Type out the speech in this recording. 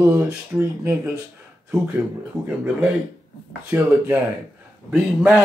Hood street niggas who can relate, Killa Game. Be mad.